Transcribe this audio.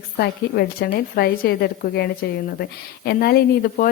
മിക്സാക്കി വെളിച്ചെണ്ണയിൽ ഫ്രൈ ചെയ്തെടുക്കുകയാണ് ചെയ്യുന്നത്. എന്നാൽ ഇനി ഇതുപോലെ